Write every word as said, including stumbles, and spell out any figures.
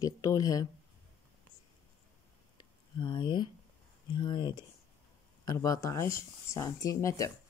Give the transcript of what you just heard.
قد طولها؟ هاي نهايتها أربعة عشر سنتيمتر.